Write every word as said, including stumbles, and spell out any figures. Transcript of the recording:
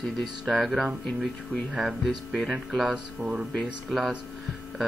See this diagram in which we have this parent class or base class. Uh,